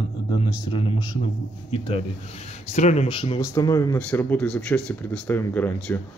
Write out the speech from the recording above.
Данная стиральная машина в Италии. Стиральную машину восстановим, на все работы и запчасти предоставим гарантию.